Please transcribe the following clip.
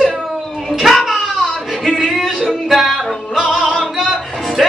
Come on, it isn't that longer.